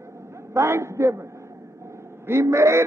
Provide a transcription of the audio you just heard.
Thanksgiving be made.